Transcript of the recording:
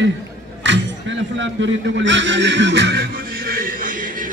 Bele fula birindiŋolu ye naa ye.